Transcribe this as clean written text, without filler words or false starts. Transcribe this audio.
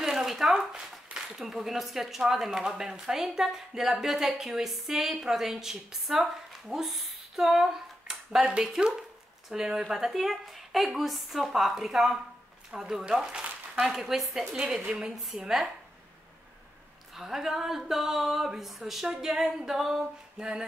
Due novità, tutte un pochino schiacciate, ma vabbè, non fa niente, della Biotech USA Protein Chips, gusto barbecue, sono le nuove patatine, e gusto paprika, adoro, anche queste le vedremo insieme. Fa caldo, mi sto sciogliendo. Na na.